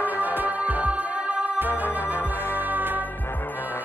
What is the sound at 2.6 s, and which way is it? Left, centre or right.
Music, right.